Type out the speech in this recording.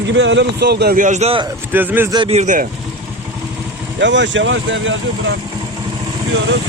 Gibi elim sol debriyajda, vitesimiz de birde. Yavaş yavaş debriyajı bırakıyoruz.